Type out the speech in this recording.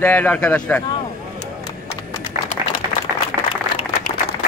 Değerli arkadaşlar.